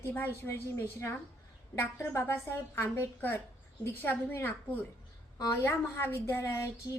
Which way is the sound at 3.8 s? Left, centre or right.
Left.